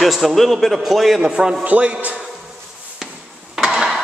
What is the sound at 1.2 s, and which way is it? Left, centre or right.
Speech, centre.